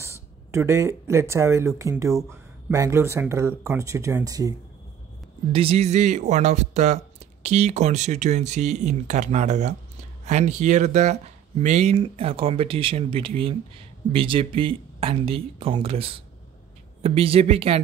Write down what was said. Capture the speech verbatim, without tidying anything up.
Today let's have a look into Bangalore Central constituency. This is the one of the key constituency in Karnataka, and here the main uh, competition between B J P and the Congress. The B J P candidate.